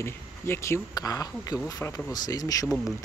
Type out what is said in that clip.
E aqui um carro que eu vou falar pra vocês, me chamou muita